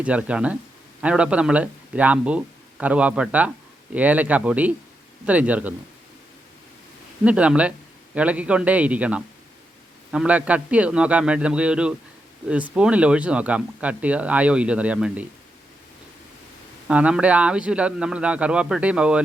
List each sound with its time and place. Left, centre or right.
0.0 s speech: centre
7.3 s speech: centre
16.9 s speech: centre